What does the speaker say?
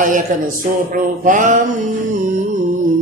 এখানে সুহুফাম।